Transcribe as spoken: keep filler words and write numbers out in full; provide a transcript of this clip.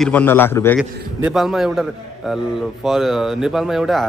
त्रिपन्न लाख रुपियाँ के। नेपालमा एउटा फर नेपालमा एउटा।